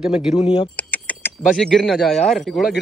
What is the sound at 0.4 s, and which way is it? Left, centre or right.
Speech, left.